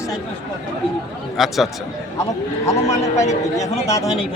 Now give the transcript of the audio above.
4 মাস পর পর কিনি। আচ্ছা আচ্ছা। ভালো ভালো মানের পাইলে কিনি, এখনো দাঁত হয়নি।